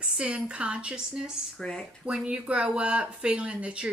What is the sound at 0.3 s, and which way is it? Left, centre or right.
Speech, right.